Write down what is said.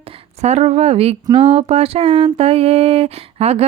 సర్వవిఘ్నోపశాంతయే.